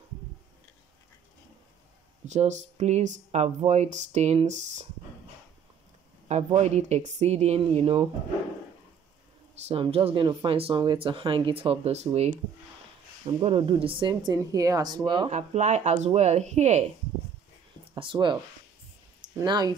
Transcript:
Just please avoid stains, avoid it exceeding, you know. So I'm just going to find somewhere to hang it up this way. I'm going to do the same thing here as well. Apply as well here as well. Now you